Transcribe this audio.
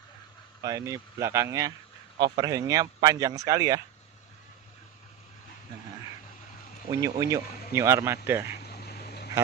Wah, ini belakangnya overhangnya panjang sekali ya. Nah, unyu-unyu New Armada.